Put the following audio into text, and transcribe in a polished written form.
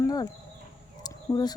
সুন্দর, পুরো।